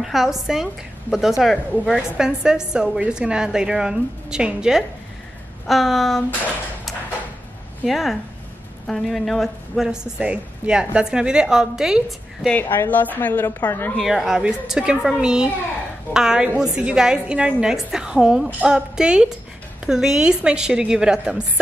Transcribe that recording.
House sink, but those are uber expensive, so we're just gonna later on change it. Yeah, I don't even know what else to say. Yeah, that's gonna be the update. I lost my little partner here. Abby took him from me. I will see you guys in our next home update. Please make sure to give it a thumbs